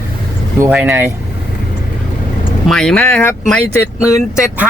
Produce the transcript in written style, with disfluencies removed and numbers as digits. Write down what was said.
ดูภายใน ใหม่มากครับ ไม่77,000